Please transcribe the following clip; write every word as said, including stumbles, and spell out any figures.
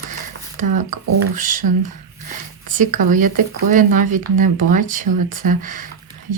Так, Ocean. Цікаво, я такої навіть не бачила. Це.